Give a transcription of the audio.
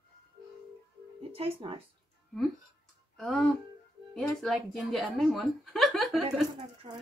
It tastes nice. Oh, yes, like ginger and lemon. I don't think I've ever tried.